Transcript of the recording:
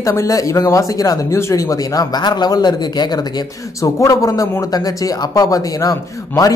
தமிழ்ல இவங்க வாசிக்கிற அந்த நியூஸ் ரீடிங் பார்த்தீங்கன்னா வேற லெவல்ல இருக்கு கேட்கறதுக்கு. ஸோ கூட பிறந்த 3 தங்கச்சி, அப்பா பார்த்தீங்கன்னா.